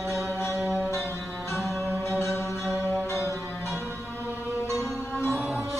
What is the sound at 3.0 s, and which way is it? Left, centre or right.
Music, left.